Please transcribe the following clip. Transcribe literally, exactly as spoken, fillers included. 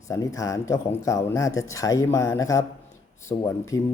สันนิษฐานเจ้าของเก่าน่าจะใช้มานะครับ ส่วนพิมพ์